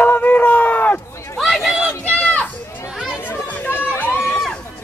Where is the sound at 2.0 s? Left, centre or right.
Left.